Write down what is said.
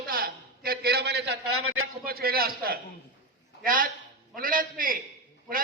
होता त्या 13 महिन्याच्या काळामध्ये खूपच वेगळं असतं. यात म्हणूनच मी पुन्हा.